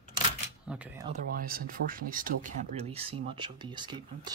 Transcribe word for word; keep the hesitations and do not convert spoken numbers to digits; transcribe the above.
Okay, otherwise, unfortunately, still can't really see much of the escapement.